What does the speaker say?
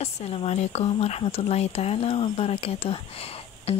السلام عليكم ورحمة الله تعالى وبركاته.